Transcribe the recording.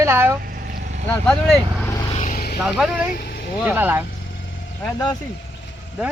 લાયો? લાલભા જોડે. લાલભા જોડે? કેટલા લાયો? હવે 10.